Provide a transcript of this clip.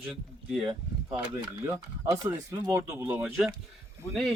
Diye tabir ediliyor. Asıl ismi bordo bulamacı. Bu ne?